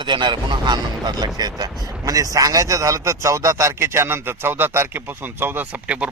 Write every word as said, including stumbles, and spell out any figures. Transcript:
येणार आहे, म्हणून हा अंदाज लक्षात यायचा. म्हणजे सांगायचं झालं तर चौदा तारखेच्या नंतर, चौदा तारखेपासून चौदा सप्टेंबर.